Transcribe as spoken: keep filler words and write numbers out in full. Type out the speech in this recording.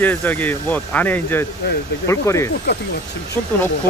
저기 뭐 안에 이제 네, 네, 볼거리. 꽃, 꽃 같은 거 같이 꽃도 놓고.